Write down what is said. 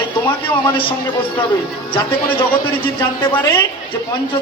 তোমাকেও আমাদের সঙ্গে বসতে হবে, যাতে করে জগতের জীব জানতে পারে যে পঞ্চ।